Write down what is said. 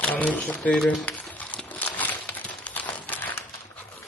А не 4.